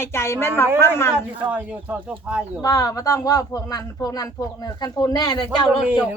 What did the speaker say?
ໃຈແມ່ນບໍ່ ຄວາມໝັ້ນ ທີ່ຊອຍຢູ່ ຊອຍໂຕພາຍຢູ່. ບໍ່ຕ້ອງເວົ້າພວກນັ້ນ ພວກນັ້ນ ພວກນີ້ ຄັນพูดแน่เลยเจ้าโลดจบ.